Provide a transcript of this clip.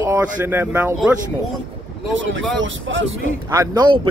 Arson at Mount Rushmore. It's only 4 spots. To me, I know, but.